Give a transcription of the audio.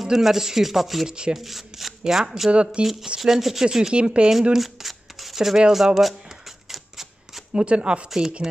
Doen met een schuurpapiertje. Ja, zodat die splintertjes u geen pijn doen terwijl dat we moeten aftekenen.